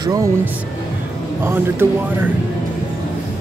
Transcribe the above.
Drones under the water.